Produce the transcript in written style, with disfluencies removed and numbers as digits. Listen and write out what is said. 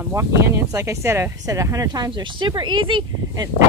Walking onions, like I said, I've said 100 times, they're super easy and